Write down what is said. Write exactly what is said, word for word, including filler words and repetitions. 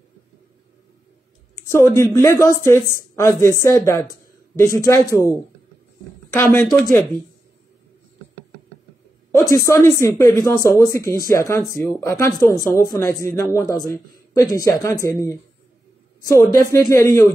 So the Lagos State, as they said that they should try to kàmẹ́ tó jẹ̀bi. Ó ti sọ nísìnyí pé ibi tó ń sanwó sí kì í ṣe account account tó ń sanwó fún ninety one thousand, pé kì í ṣe account ẹni yẹn. So definitely ẹni yẹn ò.